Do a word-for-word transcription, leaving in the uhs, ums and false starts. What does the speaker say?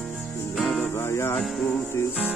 E nada vai acontecer.